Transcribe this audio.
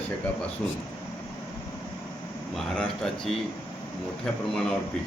दशकापासून महाराष्ट्राची मोठ्या प्रमाणावर.